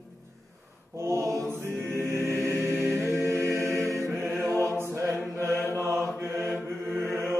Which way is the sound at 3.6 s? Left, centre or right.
Right.